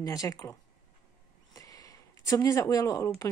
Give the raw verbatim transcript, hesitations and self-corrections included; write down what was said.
Neřeklo. Co mě zaujalo ale úplně